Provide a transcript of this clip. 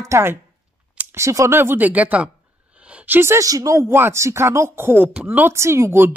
Time she for not even dey get am. She say she no want, she cannot cope. Nothing you go.